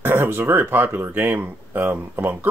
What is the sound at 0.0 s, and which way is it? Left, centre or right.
Speech, right.